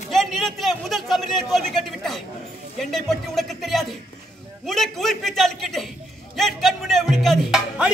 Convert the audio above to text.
என் இடத்திலே முதல் சமரிலே தோல்வி கண்டுவிட்டாய். என்னை பற்றி உனக்கு தெரியாது. உனக்கு உயிர் பிச்சை அளிக்கின்றேன். என் கண் முன்னே விழிக்காதே.